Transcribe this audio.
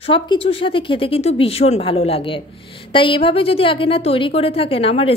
সব কিছুর সাথে খেতে কিন্তু ভীষণ ভালো লাগে। তাই এভাবে যদি আগে না তৈরি করে থাকেন, আমার